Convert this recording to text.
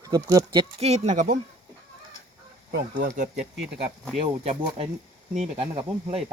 เกือบ7 ขีดนะครับผม สองตัวเกือบ7 ขีดนะครับเดี๋ยวจะบวกไอ้นี่ไปกันนะครับผมไล่